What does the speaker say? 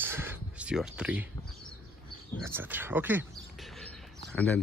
Stewart tree, etc. Okay, and then.